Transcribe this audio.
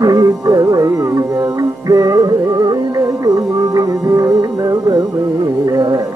తీర్చవయ్య వేలకు ఇది విన్నపమయ్యా.